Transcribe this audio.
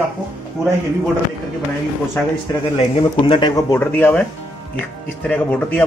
आपको पूरा heavy border देकर के बनाई हुई पोशाक है। इस तरह का लहंगे में कुंदन टाइप का बॉर्डर दिया हुआ है, इस तरह का बॉर्डर दिया।